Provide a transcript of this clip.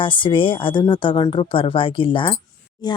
ಸಾಸಿವೆ ಅದನ್ನು ತಗೊಂಡ್ರೂ ಪರವಾಗಿಲ್ಲ.